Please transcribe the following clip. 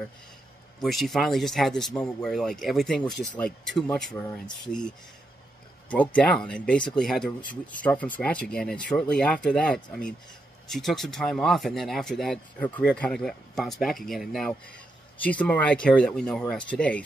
Where she finally just had this moment where, like, everything was just, like, too much for her, and she broke down and basically had to start from scratch again. And shortly after that, I mean, she took some time off, and then after that, her career kind of bounced back again, and now she's the Mariah Carey that we know her as today.